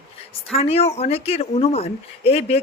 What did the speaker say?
স্থানীয় অনেকের অনুমান, এই।